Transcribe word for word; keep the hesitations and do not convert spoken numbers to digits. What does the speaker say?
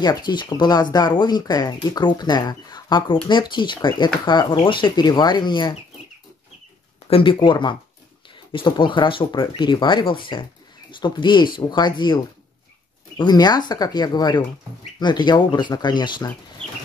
Птичка была здоровенькая и крупная. А крупная птичка – это хорошее переваривание комбикорма. И чтобы он хорошо переваривался, чтобы весь уходил в мясо, как я говорю. Ну, это я образно, конечно.